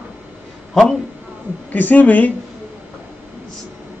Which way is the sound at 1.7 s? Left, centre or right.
Left.